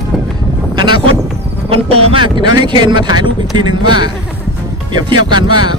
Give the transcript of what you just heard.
อนาคตมันโตมากเดี๋ยวให้เคนมาถ่ายรูปอีกทีหนึ่งว่า เปรียบเทียบกันว่า